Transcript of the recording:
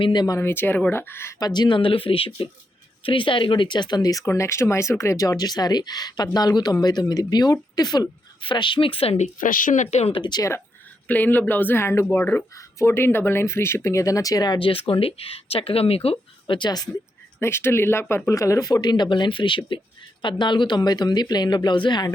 అమ్మిందే మనం ఈ చీర కూడా. 1800 free shipping. Free sari కూడా ఇచ్చేస్తాను, తీసుకోండి. Next Mysore crepe georgette sari 1499. Beautiful fresh mix అండి, ఫ్రెష్ ఉన్నట్టే ఉంటుంది చీర. ప్లెయిన్లో blouse, hand border, 1499 free shipping. ఏదైనా చీర యాడ్ చేసుకోండి, చక్కగా మీకు వచ్చేస్తుంది. Next lilac purple colour, 1499 free shipping. 1499, ప్లెయిన్లో blouse, hand.